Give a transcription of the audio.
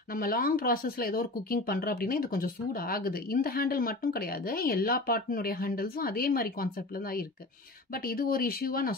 நம்ம லாங் ப்ராசஸில் ஏதோ ஒரு குக்கிங் பண்ணுறோம் அப்படின்னா இது கொஞ்சம் சூடு ஆகுது. இந்த ஹேண்டில் மட்டும் கிடையாது, எல்லா பாட்டினுடைய ஹேண்டில்ஸும் அதே மாதிரி கான்செப்டில் தான் இருக்குது. பட் இது ஒரு இஷ்யூவாக நான்